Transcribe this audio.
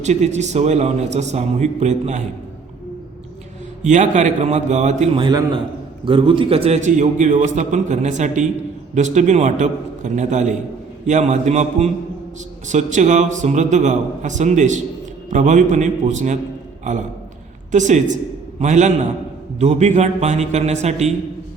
स्वच्छतेची सवय लावण्याचा सामूहिक प्रयत्न आहे. या कार्यक्रमात गावातील महिलांना घरगुती कचऱ्याचे योग्य व्यवस्थापन करण्यासाठी डस्टबिन वाटप करण्यात आले. या माध्यमातून स्वच्छ गाव समृद्ध गाव हा संदेश प्रभावीपणे पोहोचण्यात आला. तसेच महिलांना धोबीघाट पाहणी करण्यासाठी.